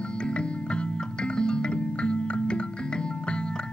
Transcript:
(no speech)